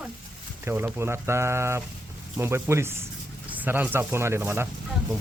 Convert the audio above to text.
ठेवला फोन. आता मुंबई पोलीस सरांचा फोन आलेला मला.